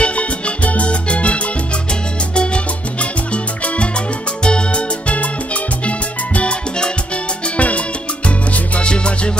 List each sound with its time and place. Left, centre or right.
0.0 s music: left
2.3 s salsa music: left
3.6 s music: left
7.5 s salsa music: left
8.7 s music: left